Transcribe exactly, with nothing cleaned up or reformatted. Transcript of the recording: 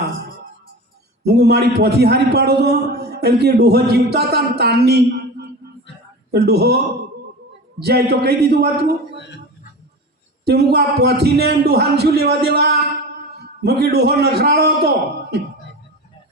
હું મારી પોથી હારી પાડો તો એટલે કે ડોહો જીવતા હતા ને તાનની, એટલે ડોહો જાય તો કહી દીધું વાતનું. તે હું આ પોથીને ડોહાને શું લેવા દેવા? મેં કે ડોહો નખરાળો હતો.